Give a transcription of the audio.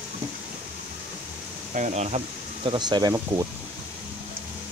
ไฟอ่อนๆครับแล้วก็ใส่ใบมะกรูด